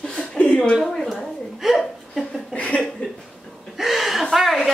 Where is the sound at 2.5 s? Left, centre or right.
Left.